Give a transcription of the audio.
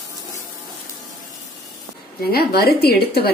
வறுத்து எடுத்து வர.